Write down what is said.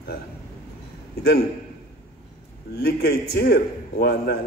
إذن اللي كيتير هو أن.